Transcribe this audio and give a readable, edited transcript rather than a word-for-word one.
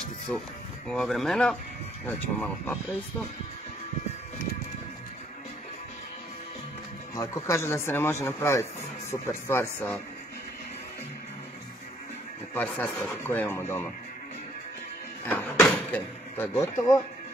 U ova vremena. Dodat ćemo malo papra isto. Ali ko kaže da se ne može napraviti super stvar sa par sastojaka koje imamo doma. Evo, ok, to je gotovo.